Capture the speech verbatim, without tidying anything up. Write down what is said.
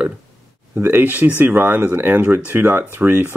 The H T C Rhyme is an Android two point three.